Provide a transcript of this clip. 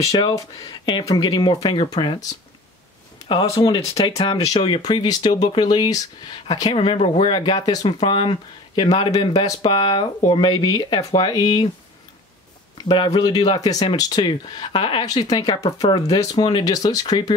Shelf and from getting more fingerprints. I also wanted to take time to show you a previous Steelbook release. I can't remember where I got this one from. It might have been Best Buy or maybe FYE, but I really do like this image too. I actually think I prefer this one. It just looks creepier.